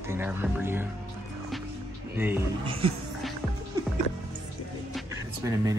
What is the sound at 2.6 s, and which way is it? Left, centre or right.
Speech, centre.